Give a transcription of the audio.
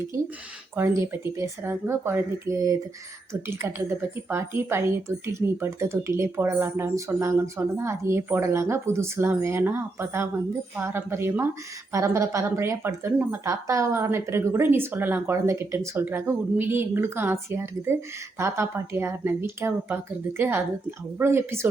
குழந்தைய பற்றி பேசுகிறாங்க. குழந்தைக்கு தொட்டில் கட்டுறதை பற்றி பாட்டி பழைய தொட்டில் நீ படுத்த தொட்டிலே போடலாண்டான்னு சொன்னாங்கன்னு சொன்னதும் அதையே போடலாங்க, புதுசுலாம் வேணாம். அப்போ தான் வந்து பாரம்பரியமாக பரம்பரை பரம்பரையாக படுத்தணும். நம்ம தாத்தாவான பிறகு கூட நீ சொல்லலாம் குழந்தைகிட்டன்னு சொல்கிறாங்க. உண்மையிலேயே எங்களுக்கும் ஆசையாக இருக்குது தாத்தா பாட்டியான வீக்காவை பார்க்குறதுக்கு. அது அவ்வளோ எபிசோட்.